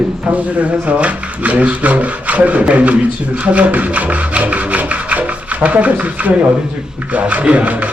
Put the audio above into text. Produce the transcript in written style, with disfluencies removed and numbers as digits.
탐지를 해서 이 내시경 패드에 있는 위치를 찾아드리고, 바깥의 집수정이 어딘지 그때 아시죠? 예, 알아요.